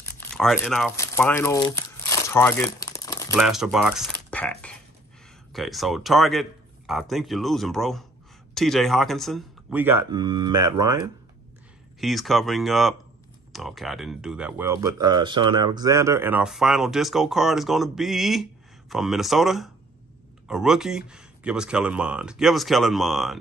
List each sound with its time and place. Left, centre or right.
0.0 s crumpling: centre
3.3 s speech: centre
10.5 s speech: right
12.0 s speech: centre